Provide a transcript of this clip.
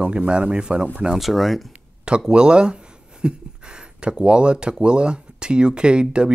Don't get mad at me if I don't pronounce it right. Tukwila? Tukwila, Tukwila, Tukwila.